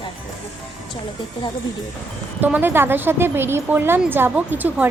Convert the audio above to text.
Share করবো। চলো দেখতে থাকো ভিডিওটা। তোমাদের দাদার সাথে বেরিয়ে পড়লাম, যাব কিছু ঘরে।